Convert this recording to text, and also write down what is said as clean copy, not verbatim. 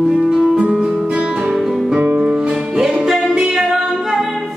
Y entendieron el